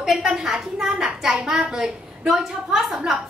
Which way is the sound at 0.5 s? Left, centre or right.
Centre.